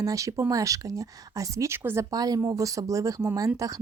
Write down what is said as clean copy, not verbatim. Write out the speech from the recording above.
Наші помешкання, а свічку запалюємо в особливих моментах.